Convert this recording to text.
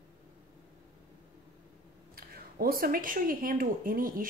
Also, make sure you handle any